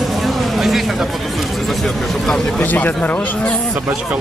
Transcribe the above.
Мы здесь тогда потусуемся со Светкой, чтобы там не Здесь едят мороженое. Собачка.